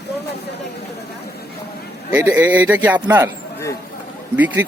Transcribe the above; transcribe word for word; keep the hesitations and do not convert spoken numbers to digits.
এটা এটা কি আপনার? বিক্রি?